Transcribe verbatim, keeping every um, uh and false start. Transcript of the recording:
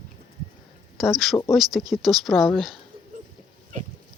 Так що ось такі то справи.